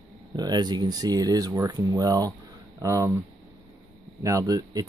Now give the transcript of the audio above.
So as you can see, it is working well. Now it